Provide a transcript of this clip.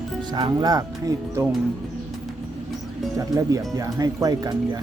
สางรากให้ตรง จัดระเบียบอย่าให้ไขว้กันอย่า